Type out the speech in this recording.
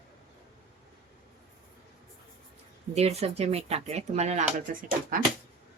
1.5 चमचे मीठ टाकले, तुम्हाला लागेल तसं टाका.